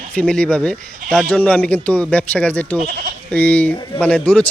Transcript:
ফ্যামিলিভাবে, তার জন্য আমি কিন্তু ব্যবসা কাজে একটু এই মানে দূরে।